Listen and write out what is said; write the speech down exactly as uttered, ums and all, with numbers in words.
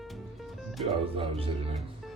Biraz daha üzerine.